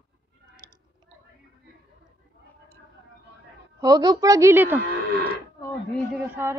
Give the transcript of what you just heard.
हो गए ऊपर गीले तो। ओ भीज गए सारे।